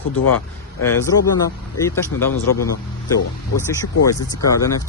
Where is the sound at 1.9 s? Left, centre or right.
Centre.